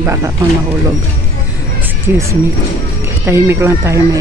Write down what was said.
Baka akong mahulog. Excuse me. Tahimik lang tayo. May